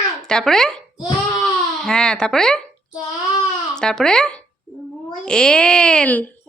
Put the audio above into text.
তারপরে? হ্যাঁ, তারপরে? তারপরে এল।